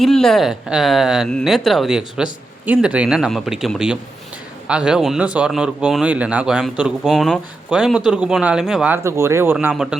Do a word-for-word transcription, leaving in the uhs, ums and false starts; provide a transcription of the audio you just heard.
இல்லை நேத்ராவதி எக்ஸ்பிரஸ், இந்த ட்ரெயினை நம்ம பிடிக்க முடியும். ஆக ஒன்று சோரனூருக்கு போகணும், இல்லைன்னா கோயம்புத்தூருக்கு போகணும். கோயம்புத்தூருக்கு போனாலுமே வாரத்துக்கு ஒரே ஒரு நாள் மட்டும்.